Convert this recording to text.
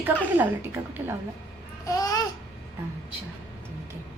टीका कुठे लावला? टीका कुठे लावला? अच्छा, ठीक आहे.